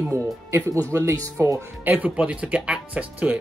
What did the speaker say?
more if it was released for everybody to get access to it.